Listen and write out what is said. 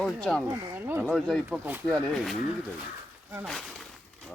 ഒഴിച്ചാണല്ലോ. വെള്ളം ഒഴിച്ചാൽ ഇപ്പൊ കൊത്തിയാലേ മുങ്ങി തരും. ആണോ?